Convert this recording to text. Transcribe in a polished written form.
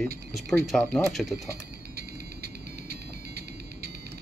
Was pretty top-notch at the time.